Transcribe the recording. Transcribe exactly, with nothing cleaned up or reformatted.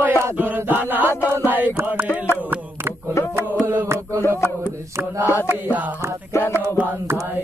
আদর দানা তো নাই ঘরে লো। বকুল ফুল বকুল ফুল সোনা দিয়া হাত কেন বান্ধাই।